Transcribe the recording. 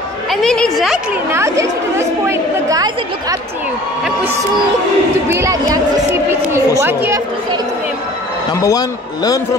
And then exactly, now it takes me to this point, the guys that look up to you and pursue to be like Youngsta CPT, what do you have to say to them? Number one, learn from